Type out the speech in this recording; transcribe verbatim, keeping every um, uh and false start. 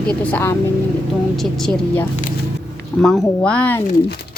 Dito sa amin yung itong chichirya. Mang Juan.